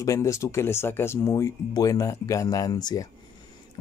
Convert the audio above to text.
Vendes tú que le sacas muy buena ganancia.